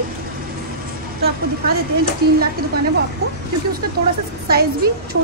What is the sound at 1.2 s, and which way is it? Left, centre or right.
Speech, right.